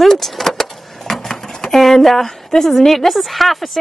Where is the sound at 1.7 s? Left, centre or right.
Centre.